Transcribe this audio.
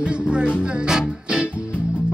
New great thing.